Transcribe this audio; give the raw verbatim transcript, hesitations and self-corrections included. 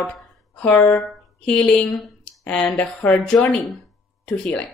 Her healing and her journey to healing.